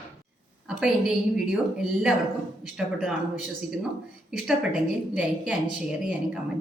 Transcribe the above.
അപ്പോൾ എന്റെ ഈ വീഡിയോ എല്ലാവർക്കും ഇഷ്ടപ്പെട്ട് കാണുമെന്ന് വിശ്വസിക്കുന്നു. ഇഷ്ടപ്പെട്ടെങ്കിൽ ലൈക്ക് ചെയ്യാനും ഷെയർ ചെയ്യാനും കമൻറ്റ്.